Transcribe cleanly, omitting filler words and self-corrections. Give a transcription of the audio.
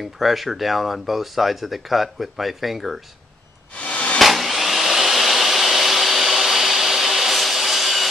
Pressure down on both sides of the cut with my fingers.